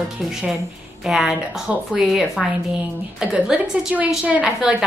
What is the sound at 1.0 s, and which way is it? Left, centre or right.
A woman's voice, centre.